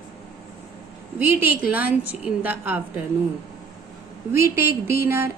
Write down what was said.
We take lunch in the afternoon. We take dinner.